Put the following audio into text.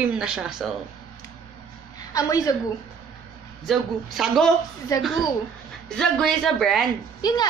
Na siya, so. Amoy Zagu. Zagu. Sago! Zagu. Zagu is a brand. Yun nga.